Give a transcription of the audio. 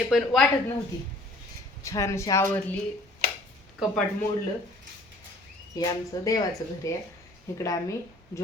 पण वाटत नव्हती. छान अशी आवरली, कपाट मोडलं. हे आमचं देवाचं घर आहे. इकडं आम्ही.